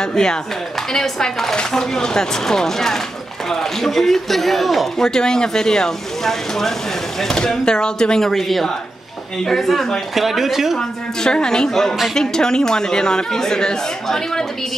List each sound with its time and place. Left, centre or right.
0.0 s speech: centre
5.0 s speech: centre
7.3 s speech: centre
8.3 s speech: centre
10.8 s speech: centre